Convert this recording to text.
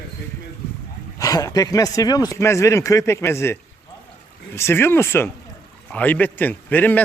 Pekmez seviyor musun? Pekmez verim, köy pekmezi. Seviyor musun? Ayıp ettin. Verin ben.